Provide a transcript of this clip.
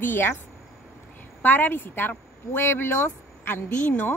Días para visitar pueblos andinos.